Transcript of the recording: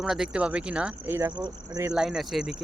তোমরা দেখতে পাবে কি না, এই দেখো রেল লাইন আছে এদিকে।